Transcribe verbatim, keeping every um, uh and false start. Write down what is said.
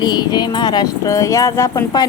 जय महाराष्ट्र. या आज आपण पाणी.